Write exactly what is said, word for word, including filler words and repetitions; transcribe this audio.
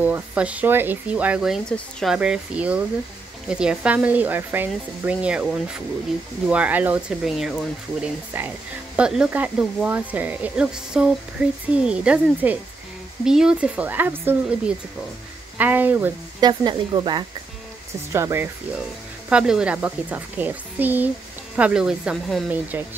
For sure, if you are going to Strawberry Field with your family or friends, bring your own food. You, you are allowed to bring your own food inside. But look at the water. It looks so pretty, doesn't it? Beautiful, absolutely beautiful. I would definitely go back to Strawberry Field, probably with a bucket of K F C, probably with some homemade jerk.